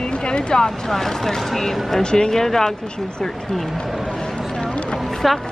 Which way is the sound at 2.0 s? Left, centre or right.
Left.